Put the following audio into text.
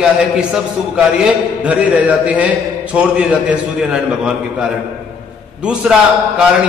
क्या है कि सब शुभ कार्य धरे रह जाते हैं, छोड़ दिए जाते हैं सूर्य नारायण भगवान के कारण। दूसरा कारण।